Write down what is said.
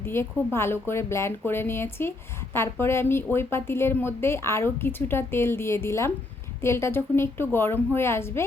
দিয়ে খুব ভালো করে ব্লেন্ড করে নিয়েছি। তারপরে আমি ওই পাতিলের মধ্যেই আরও কিছুটা তেল দিয়ে দিলাম। তেলটা যখন একটু গরম হয়ে আসবে,